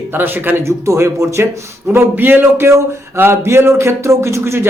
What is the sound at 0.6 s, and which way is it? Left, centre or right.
Speech, right.